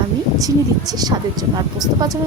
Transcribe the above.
আমি চিনি দিচ্ছি স্বাদের জন্য। আর পোস্ত পাচানো।